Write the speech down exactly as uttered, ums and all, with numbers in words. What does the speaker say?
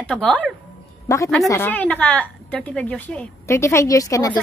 Tagal. Ano na Bakit nagsara? siya eh, naka thirty-five years siya eh. thirty-five years ka na Oo, doon.